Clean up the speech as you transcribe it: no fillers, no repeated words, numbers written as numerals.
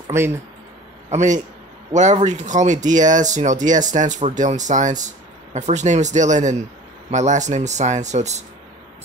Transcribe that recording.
I mean, whatever you can call me, DS. You know, DS stands for Dylan Science. My first name is Dylan and my last name is Science, so it's